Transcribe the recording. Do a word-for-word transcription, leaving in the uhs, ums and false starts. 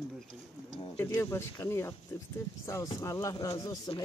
Belediye başkanı yaptırdı. Sağ olsun, Allah razı olsun.